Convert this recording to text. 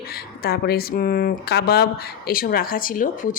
তারপরে কাবাব এইসব রাখা ছিল।